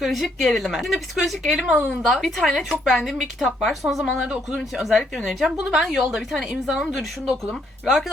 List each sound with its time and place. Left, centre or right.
0.0 s speech: centre
1.5 s a woman's voice: centre
1.9 s speech: centre